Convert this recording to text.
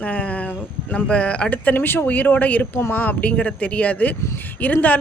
நம்ம அடுத்த நிமிஷம் உயிரோடு இருப்போமா அப்படிங்கிறது தெரியாது. இருந்தாலும்.